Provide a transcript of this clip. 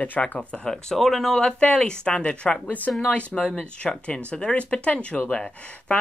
The track off the hook. So all in all, a fairly standard track with some nice moments chucked in, so there is potential there.